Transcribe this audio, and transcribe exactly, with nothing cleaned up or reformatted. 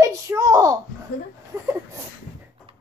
Control.